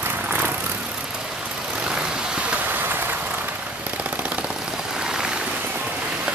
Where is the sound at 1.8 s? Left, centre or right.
Centre.